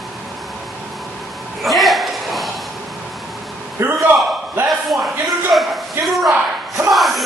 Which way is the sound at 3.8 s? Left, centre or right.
Right.